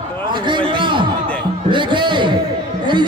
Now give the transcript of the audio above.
আকাঙ্ক্ষা রেখে এই।